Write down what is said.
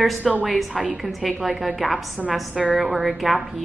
There's still ways how you can take like a gap semester or a gap